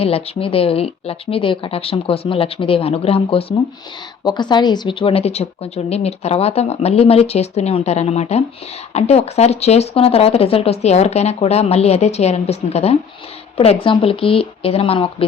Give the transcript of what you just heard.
లక్ష్మీదేవి కటాక్షం కోసము, లక్ష్మీదేవి అనుగ్రహం కోసము ఒకసారి ఈ స్విచ్ బోర్డ్ అయితే చెప్పుకొని చూడండి. మీరు తర్వాత మళ్ళీ మళ్ళీ చేస్తూనే ఉంటారనమాట. అంటే ఒకసారి చేసుకున్న తర్వాత రిజల్ట్ వస్తే ఎవరికైనా కూడా మళ్ళీ అదే చేయాలనిపిస్తుంది కదా. ఇప్పుడు ఎగ్జాంపుల్కి ఏదైనా మనం ఒక